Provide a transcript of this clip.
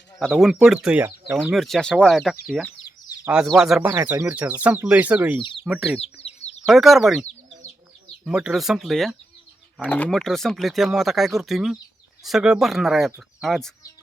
आता ऊन पडतं या, त्यामुळे मिरची अशा वाळ्या टाकतो या. आज बाजार भरायचा मिरच्याचा, संपलंय सगळी मटेरियल. होय कारभारी, मटेरियल संपलं या आणि मटेरियल संपले, त्यामुळे आता काय करतोय मी, सगळं भरणार आहे आता आज.